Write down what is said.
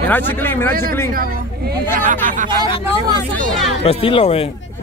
Mira, chiclín, mira, chiclín. Tu estilo, ve.